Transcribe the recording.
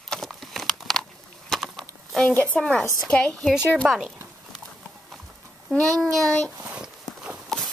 And get some rest, okay? Here's your bunny. Night night.